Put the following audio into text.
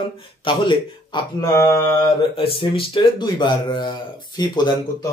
তাহলে আপনার সেমিস্টারে দুইবার ফি প্রদান করতে।